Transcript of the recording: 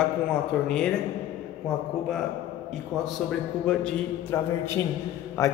Com a torneira, com a cuba e com a sobrecuba de travertino.